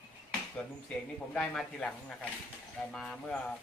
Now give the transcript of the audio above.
ส่วนลุงเสกนี่ผมได้มาทีหลังนะครับ ได้มาเมื่อ